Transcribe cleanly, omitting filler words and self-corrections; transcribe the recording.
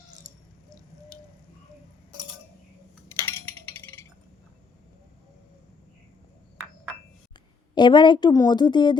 এবার একটু মধু দিয়ে।